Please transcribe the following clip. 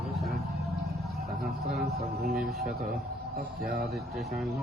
సహస్ర భూమి విశ్వతో అస్యాదిత్యశాం.